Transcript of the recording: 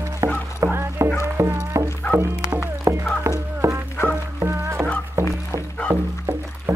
Under I feel you under my skin.